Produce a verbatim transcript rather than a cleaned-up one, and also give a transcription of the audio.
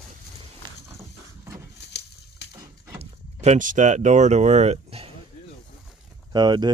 Pinched that door to where it, how it did.